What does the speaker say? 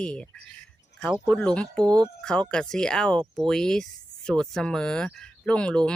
เขาขุดหลุมปุ๊บ เขาก็สิเอาปุ๋ยสูตรเสมอลงหลุม